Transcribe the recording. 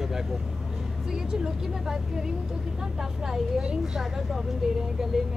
Back home. तो ये जो लुक की मैं बात कर रही हूँ, तो कितना टफ रहा है? इयररिंग्स बार बार प्रॉब्लम दे रहे हैं गले में।